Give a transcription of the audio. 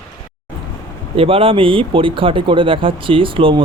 এবার আমি পরীক্ষাটি করে দেখাচ্ছি স্লো।